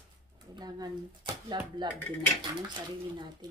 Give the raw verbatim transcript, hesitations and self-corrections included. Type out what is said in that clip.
Kailangan love-love din natin yung sarili natin.